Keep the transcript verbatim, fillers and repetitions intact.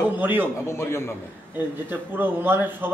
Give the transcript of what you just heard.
আবু মরিয়ম, আবু মরিয়ম নামে, যেটা পুরো ওমানের সবাই।